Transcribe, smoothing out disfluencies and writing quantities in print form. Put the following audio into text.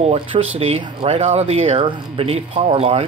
Electricity right out of the air beneath power lines.